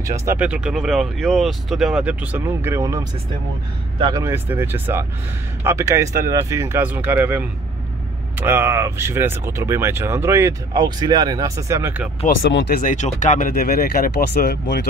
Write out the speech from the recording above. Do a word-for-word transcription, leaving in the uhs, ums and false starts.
Asta pentru că nu vreau, eu sunt totdeauna adeptul să nu îngreunăm sistemul dacă nu este necesar. A P K installer ar fi în cazul în care avem Uh, și vrem să contribuim aici în Android. Auxiliare, asta înseamnă că pot să montez aici o cameră de vedere care poate să monitorizeze.